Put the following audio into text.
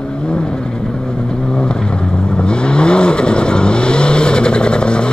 (no speech)